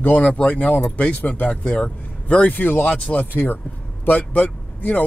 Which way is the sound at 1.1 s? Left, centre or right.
Left.